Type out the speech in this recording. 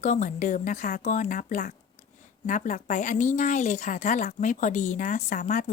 ก็เหมือนเดิมนะคะ ก็นับหลักไปอันนี้ง่ายเลยค่ะ ถ้าหลักไม่พอดีนะ สามารถ